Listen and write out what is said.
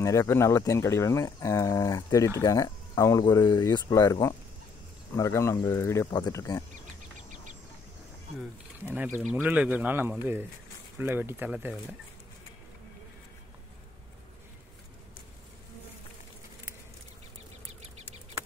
நிறையா பேர் நல்ல தேன் கிடைக்கலன்னு தேடிட்டுருக்காங்க. அவங்களுக்கு ஒரு யூஸ்ஃபுல்லாக இருக்கும். மறக்காமல் நம்ம வீடியோ பார்த்துட்ருக்கேன். ஏன்னா இப்போ இது முள்ளில் இருக்கிறதுனால நம்ம வந்து ஃபுல்லாக வெட்டி தள்ள தேவையில்லை.